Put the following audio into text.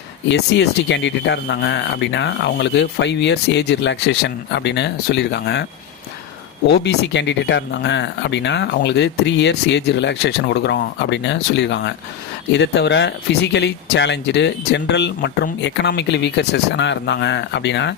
SC ST கேண்டிடேட்டாக இருந்தாங்க அப்படின்னா அவங்களுக்கு 5 years age relaxation அப்படின்னு சொல்லியிருக்காங்க. ஓபிசி கேண்டிடேட்டாக இருந்தாங்க அப்படின்னா அவங்களுக்கு 3 years age relaxation கொடுக்குறோம் அப்படின்னு சொல்லியிருக்காங்க. இதை தவிர physically challenge, general மற்றும் எக்கனாமிக்கலி வீக்கர் செக்ஷனாக இருந்தாங்க அப்படின்னா.